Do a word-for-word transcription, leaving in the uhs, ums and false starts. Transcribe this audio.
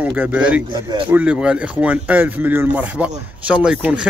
Gabarit. واللي بغى الاخوان ألف مليون مرحبا، ان شاء الله يكون خير.